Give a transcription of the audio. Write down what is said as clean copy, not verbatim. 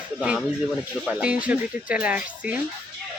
আমি জীবনে কিছু পাইলাম। 300 ফিটে চলে আসছি।